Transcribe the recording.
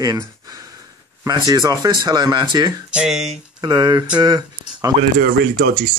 In Matthew's office. Hello, Matthew. Hey. Hello. I'm going to do a really dodgy